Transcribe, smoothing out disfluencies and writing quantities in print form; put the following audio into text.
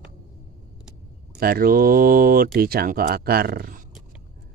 Baru dicangkok akar.